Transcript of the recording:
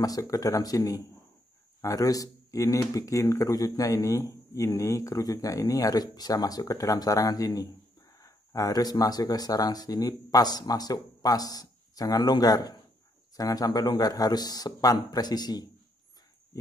Masuk ke dalam sini. Harus ini bikin kerucutnya ini kerucutnya ini harus bisa masuk ke dalam sarangan sini. Harus masuk ke sarang sini pas, masuk pas, jangan longgar, jangan sampai longgar, harus sepan presisi.